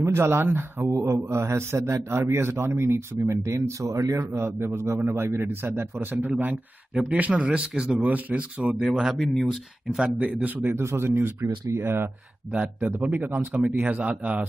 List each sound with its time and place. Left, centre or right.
0.0 s speech: right
0.8 s speech: right
2.0 s speech: right
5.0 s a man's voice: right
9.2 s speech: centre
9.5 s speech: centre
10.1 s a man's voice: right
10.7 s speech: right
13.1 s a man's voice: right